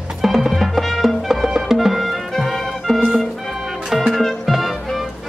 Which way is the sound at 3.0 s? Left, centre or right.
Centre.